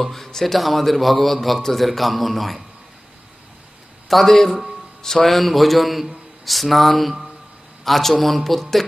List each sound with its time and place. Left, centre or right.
0.0 s a man's voice: centre
4.1 s a man's voice: centre
5.3 s a man's voice: centre